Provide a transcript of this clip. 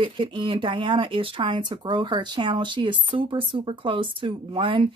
And Diana is trying to grow her channel. She is super, super close to 1